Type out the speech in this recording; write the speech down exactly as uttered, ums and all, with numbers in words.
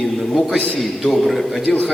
Мукосій, добре, отдел.